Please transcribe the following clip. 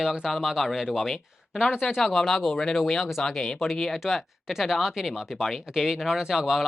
သောကစားသမားကရိုနယ်ဒိုပါပဲ။2026ကမ္ဘာဖလားကိုရိုနယ်ဒိုဝင်ရောက်ကစားခဲ့ရင်ပေါ်တူဂီအတွက်တထက်တအားဖြစ်နေမှာဖြစ်ပါတယ်။အကယ်၍2026ကမ္ဘာဖ